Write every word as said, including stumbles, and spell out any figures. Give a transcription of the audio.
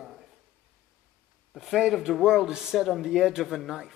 The fate of the world is set on the edge of a knife.